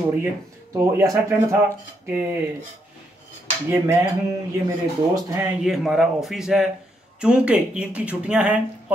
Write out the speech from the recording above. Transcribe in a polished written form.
हो रही है। तो ऐसा ट्रेंड था कि ये मैं हूँ, ये मेरे दोस्त हैं, ये हमारा ऑफिस है। चूँकि ईद की छुट्टियाँ हैं।